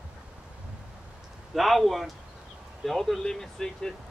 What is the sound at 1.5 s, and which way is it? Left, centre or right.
Speech, centre.